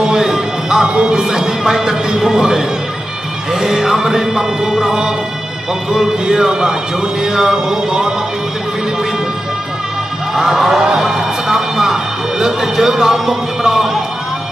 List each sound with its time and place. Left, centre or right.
0.0 s speech: centre
4.8 s music: centre
5.9 s speech: centre
10.3 s speech: centre